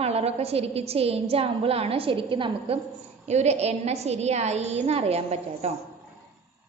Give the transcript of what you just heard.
കളറൊക്കെ ശരിക്കും ചേഞ്ച് ആകുമ്പോഴാണ് ശരിക്കും നമുക്ക് ഈ ഒരു എണ്ണ ശരിയായി എന്ന് അറിയാൻ പറ്റുക കേട്ടോ.